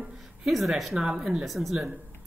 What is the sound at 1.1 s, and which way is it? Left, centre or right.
Speech, right.